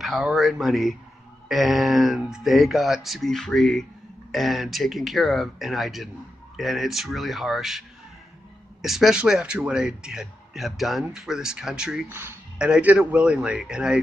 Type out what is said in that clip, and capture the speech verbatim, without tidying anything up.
Power and money, and they got to be free and taken care of, and I didn't. And it's really harsh, especially after what I had have done for this country. And I did it willingly, and I.